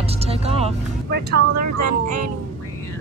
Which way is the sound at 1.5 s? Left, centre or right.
Right.